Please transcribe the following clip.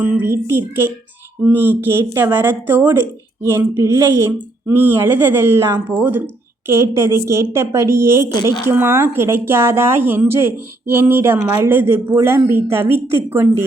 உன் வீட்டிற்கே. நீ கேட்ட வரத்தோடு என் பிள்ளையே, நீ அழுததெல்லாம் போதும். கேட்டது கேட்டபடியே கிடைக்குமா கிடைக்காதா என்று என்னிடம் அழுது புலம்பி தவித்து கொண்டே.